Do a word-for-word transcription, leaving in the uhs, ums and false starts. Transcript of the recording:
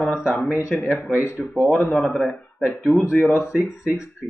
Summation F raise to four എന്ന് പറഞ്ഞാൽ എത്ര? Two zero six six three.